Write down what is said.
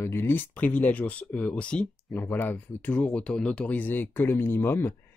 Du least privilege aussi. Donc voilà, toujours n'autoriser que le minimum.